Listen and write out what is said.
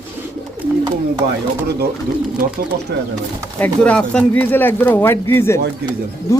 কি কমু ভাই, অপরে ধরতে কষ্ট হয়ে যায় ভাই। এক জোড়া আফসান গ্রিজেল, এক জোড়া white grizzle. White grizzle.